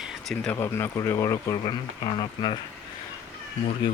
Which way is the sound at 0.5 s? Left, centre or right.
Left.